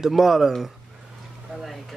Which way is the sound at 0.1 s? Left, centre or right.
Centre.